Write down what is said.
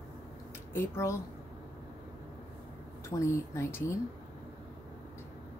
April 2019.